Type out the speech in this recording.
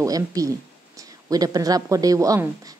u MP. Wei da pynrap ko deiwa ong,